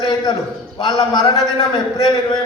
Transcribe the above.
రచయితలు. వాళ్ళ మరణ దినం ఏప్రిల్ 23.